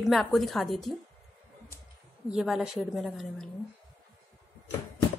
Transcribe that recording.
मैं आपको दिखा देती हूँ, ये वाला शेड मैं लगाने वाली हूँ।